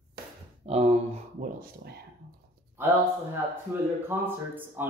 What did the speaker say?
What else do I have? I also have two of their concerts on